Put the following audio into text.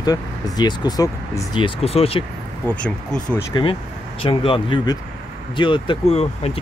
Здесь кусок, здесь кусочек. В общем, кусочками. Чанган любит делать такую